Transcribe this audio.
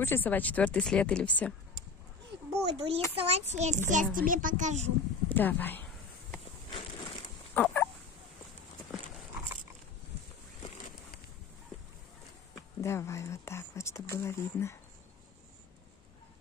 Будешь рисовать четвертый след или все? Буду рисовать, я сейчас тебе покажу. Давай. О. Давай вот так вот, чтобы было видно.